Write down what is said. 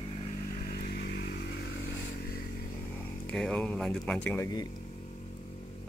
Oke Om, lanjut mancing lagi.